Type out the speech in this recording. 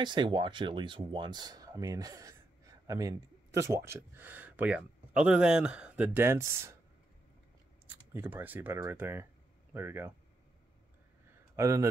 I say watch it at least once. I mean, just watch it. But yeah, other than the dents, you can probably see it better right there. There you go. Other than the